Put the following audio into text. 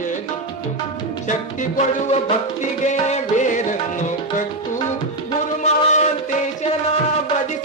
ಶಕ್ತಿ ಕೊಡುವ ಭಕ್ತಿಗೆ ಬೇರನ್ನು ಕಟ್ಟು ಗುರುಮಾಂತೇಶನ.